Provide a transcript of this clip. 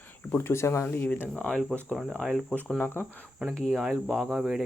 ఇప్పుడు చూసాం కదండి, ఈ విధంగా ఆయిల్ పోసుకోవాలండి. ఆయిల్ పోసుకున్నాక మనకి ఈ ఆయిల్ బాగా వేడి.